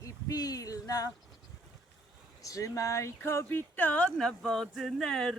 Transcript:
I pilna. Trzymaj, kobito, na wodzy.